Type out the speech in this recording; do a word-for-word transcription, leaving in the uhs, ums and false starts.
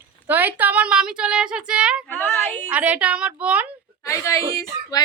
তো এই তো আমার মামি চলে এসেছে, আর এটা আমার বোন। Hi guys.